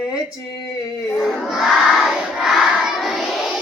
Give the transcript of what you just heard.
प्रार्थनेची.